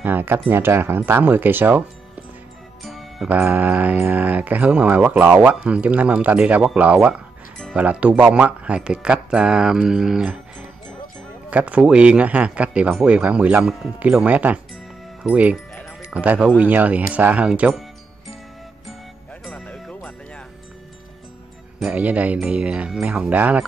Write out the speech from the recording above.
Cách Nha Trang khoảng 80 cây số. Và cái hướng mà ngoài quốc lộ á, chúng ta đi ra quốc lộ á, gọi là Tu Bông á, hay thì cách Phú Yên á ha, cách địa phận Phú Yên khoảng 15 km ha, Phú Yên. Còn tới phố Quy Nhơn thì xa hơn chút. Ở dưới đây thì mấy hòn đá nó.